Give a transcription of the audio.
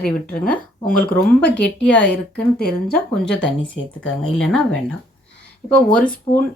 விட்டுருங்க. உங்களுக்கு ரொம்ப கெட்டியாக இருக்குன்னு தெரிஞ்சால் கொஞ்சம் தண்ணி சேர்த்துக்கோங்க, இல்லைன்னா வேண்டாம். இப்போ ஒரு ஸ்பூன்.